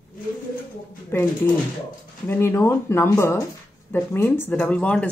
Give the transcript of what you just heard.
Pentene. When you don't number, that means the double bond is